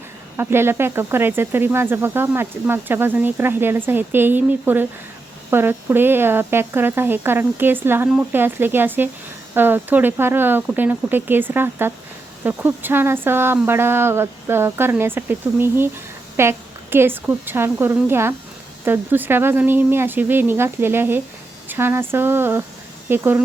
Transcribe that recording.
आपल्याला पॅकअप करायचं. तरी माझं बघा मागच्या बाजूने एक राहिलेलंच आहे, तेही मी परत पुढे पॅक करत आहे, कारण केस लहान मोठे असले की असे थोडेफार कुठे ना कुठे केस राहतात. तर खूप छान असं आंबाडा करण्यासाठी तुम्हीही पॅक केस खूप छान करून घ्या. तर दुसऱ्या बाजूनेही मी अशी वेणी घातलेली आहे, छान असं हे करून.